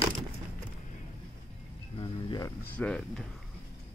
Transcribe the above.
And then we got Zed.